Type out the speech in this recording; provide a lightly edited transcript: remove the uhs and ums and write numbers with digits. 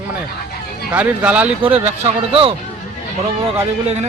মানে গাড়ির দালালি করে ব্যবসা করে তো বড় বড় গাড়িগুলো এখানে।